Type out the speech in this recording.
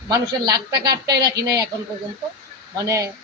মানুষের লাখ টাকা আটকাই রাখি নাই এখন পর্যন্ত, মানে।